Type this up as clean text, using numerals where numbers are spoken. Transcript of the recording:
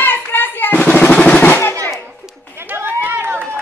Gracias.